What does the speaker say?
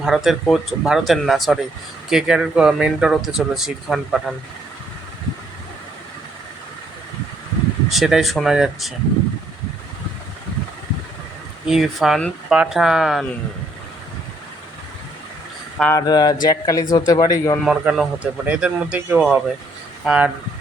ভারতের কোচ, ভারতের না সরি, কেকেআরের মেন্টর হতে চলেছে ইরফান পাঠান, সেটাই শোনা যাচ্ছে। ইরফান পাঠান আর জ্যাক কালিস হতে পারে, ইয়ন মর্গানও হতে পারে, এদের মধ্যে কেউ হবে। আর।